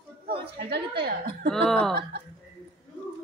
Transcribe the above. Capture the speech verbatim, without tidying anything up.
잘 자겠다, 야. 어.